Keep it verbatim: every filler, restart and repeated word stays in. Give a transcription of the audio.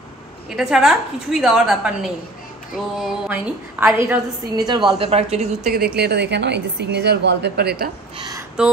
এটা ছাড়া কিছুই দেওয়ার ব্যাপার নেই, তো হয়নি। আর এটা হচ্ছে signature wallpaper, actually দূর থেকে দেখলে এটা দেখে নাও, এই যে সিগনেচার ওয়ালপেপার এটা। তো।